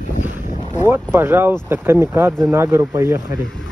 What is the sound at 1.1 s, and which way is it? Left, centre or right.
Speech, centre.